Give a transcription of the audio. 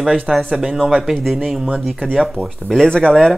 Vai estar recebendo, não vai perder nenhuma dica de aposta. Beleza, galera?